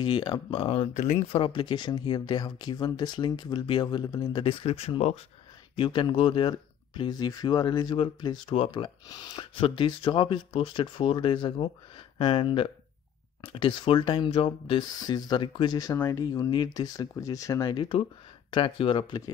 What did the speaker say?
The link for application here they have given. This link will be available in the description box. You can go there. Please, if you are eligible, please do apply. So this job is posted 4 days ago and it is full-time job. This is the requisition ID. You need this requisition ID to track your application.